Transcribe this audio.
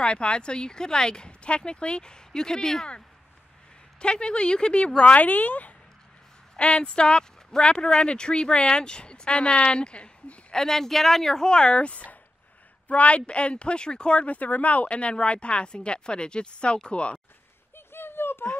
Tripod, so you could like, technically you could be riding and stop, wrap it around a tree branch, and then get on your horse, ride and push record with the remote, and then ride past and get footage. It's so cool.